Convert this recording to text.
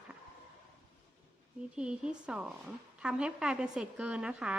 วิธีที่ 2ทำให้กลายเป็นเศษเกินนะคะ